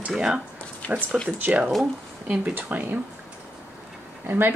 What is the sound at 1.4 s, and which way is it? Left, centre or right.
Speech, right.